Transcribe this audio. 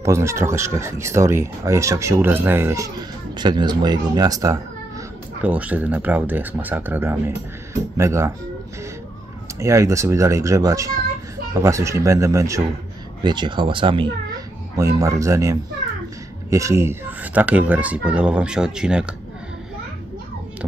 Poznać trochę historii, a jeszcze jak się uda znaleźć przedmiot z mojego miasta, to już wtedy naprawdę jest masakra dla mnie. Mega. Ja idę sobie dalej grzebać, a was już nie będę męczył, wiecie, hałasami, moim marudzeniem. Jeśli w takiej wersji podoba wam się odcinek, to